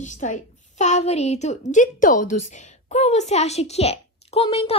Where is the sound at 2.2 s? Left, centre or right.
Left.